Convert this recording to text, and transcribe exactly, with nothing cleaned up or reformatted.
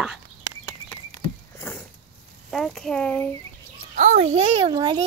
Okay. Oh, here your money.